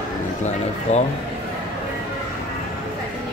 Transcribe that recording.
Eine kleine Frau.